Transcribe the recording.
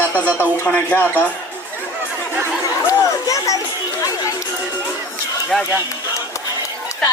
जाता जाता उखाणा घ्या आता. घ्या घ्या.